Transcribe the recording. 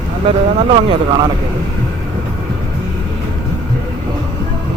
നല്ല ഭംഗിയാണ് കാണാനൊക്കെ.